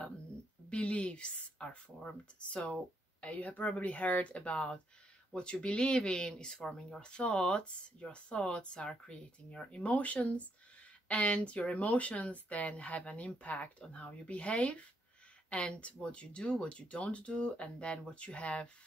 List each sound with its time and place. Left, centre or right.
0.7 s speech: left
3.3 s speech: left